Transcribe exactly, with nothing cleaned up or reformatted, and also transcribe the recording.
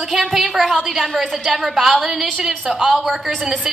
The Campaign for a Healthy Denver is a Denver ballot initiative, so all workers in the city.